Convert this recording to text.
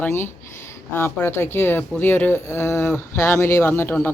ഇറങ്ങി. അപ്പോഴത്തേക്ക് പുതിയൊരു ഫാമിലി വന്നിട്ടുണ്ട്.